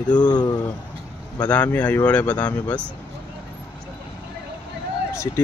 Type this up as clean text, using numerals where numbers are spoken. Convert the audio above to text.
ಇದು Badami Aihole Badami bus. City.